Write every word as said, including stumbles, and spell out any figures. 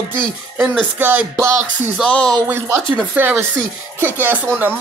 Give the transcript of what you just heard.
D in the sky box. He's always watching the Pharisee kick ass on the